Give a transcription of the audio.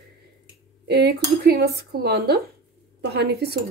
Kuzu kıyması kullandım. Daha nefis olur.